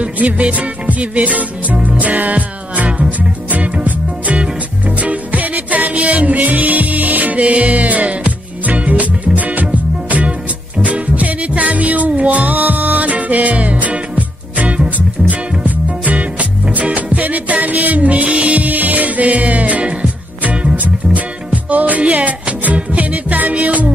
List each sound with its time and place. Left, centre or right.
0.0 s music: right
4.4 s music: right
20.7 s music: right